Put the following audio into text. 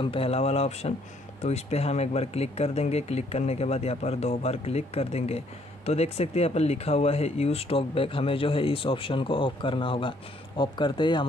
पहला वाला ऑप्शन, तो इस पर हम एक बार क्लिक कर देंगे। क्लिक करने के बाद यहाँ पर दो बार क्लिक कर देंगे। तो देख सकते हैं यहाँ पर लिखा हुआ है यूज़ टॉकबैक। हमें जो है इस ऑप्शन को ऑफ करना होगा। ऑफ करते ही हम।